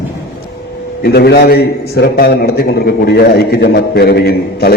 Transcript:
இந்த விழாவை சிறப்பாக நடத்தி கொண்டிருக்கக்கூடிய ஐக்கிய ஜமாத் பேரவையின் தலைவர்.